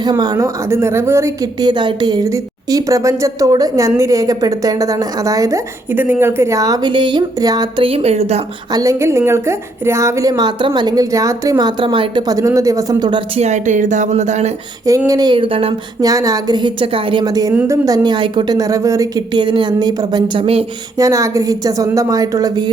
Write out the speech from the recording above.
ആഗ്രഹമാണോ അത് നിറവേറി കിട്ടിയതായിട്ട് എഴുതി ഈ പ്രപഞ്ചത്തോട് നന്ദി രേഖപ്പെടുത്തേണ്ടതാണ്. അതായത് ഇത് നിങ്ങൾക്ക് രാവിലെയും രാത്രിയും എഴുതാം. അല്ലെങ്കിൽ നിങ്ങൾക്ക് രാവിലെ മാത്രം അല്ലെങ്കിൽ രാത്രി മാത്രമായിട്ട് 11 ദിവസം തുടർച്ചയായിട്ട് എഴുതാവുന്നതാണ്. എങ്ങനെ എഴുതണം? ഞാൻ ആഗ്രഹിച്ച കാര്യം അത് എന്തും തന്നെ ആയിക്കോട്ടെ, നിറവേറി കിട്ടിയതിന് നന്ദി പ്രപഞ്ചമേ. ഞാൻ ആഗ്രഹിച്ച സ്വന്തമായിട്ടുള്ള വീട്.